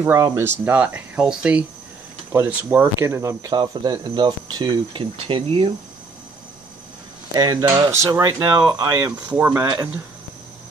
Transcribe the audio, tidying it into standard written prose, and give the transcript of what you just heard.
ROM is not healthy, but it's working and I'm confident enough to continue. And so right now I am formatting.